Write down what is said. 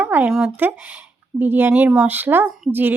আর এর মধ্যে বিরিয়ানির মশলা, জিরে।